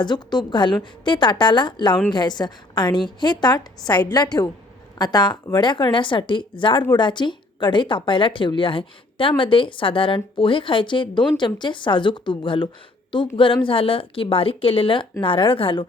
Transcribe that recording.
साजूक तूप घालून ते ताटाला लावून घ्यायचं आणि हे ताट साईडला ठेवू. आता वड्या करण्यासाठी जाडबुडाची कढई तापायला ठेवली आहे. त्यामध्ये साधारण पोहे खायचे 2 चमचे साजूक तूप घालू. तूप गरम झालं की बारीक केलेलं नारळ घालू.